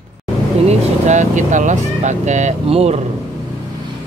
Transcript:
Ini sudah kita las pakai mur.